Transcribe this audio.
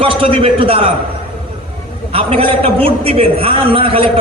কষ্ট দিবে, একটু দাঁড়ান। আপনি খালি একটা বুট দিবেন, হ্যাঁ না, খালি একটা।